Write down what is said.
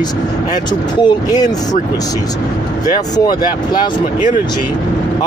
and to pull in frequencies. Therefore, that plasma energy